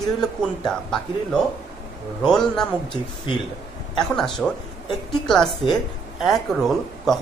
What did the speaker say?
রইল কোনটা? বাকি রইল রোল নামক যে ফিল্ড। এখন আসো, একটি ক্লাসের এক রোল কখন।